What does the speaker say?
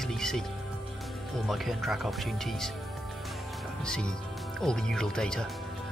Easily see all my curtain track opportunities. I can see all the usual data.